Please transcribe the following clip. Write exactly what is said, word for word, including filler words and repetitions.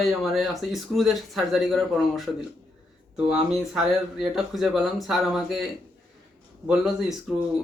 আমার আছে স্ক্রু দিয়ে সার্জারি করার পরামর্শ দিল। তো আমি স্যারের এটা খুঁজে পেলাম, স্যার আমাকে বললো যে স্ক্রু।